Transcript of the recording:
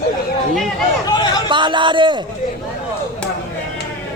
ပါလာတယ်။